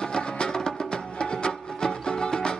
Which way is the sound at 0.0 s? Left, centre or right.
Left.